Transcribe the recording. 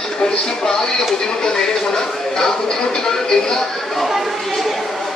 പോലീസിന് പ്രായോഗിക ബുദ്ധിമുട്ട് നേരിടുന്നുണ്ട്. ആ ബുദ്ധിമുട്ടുകൾ ഇന്ന്.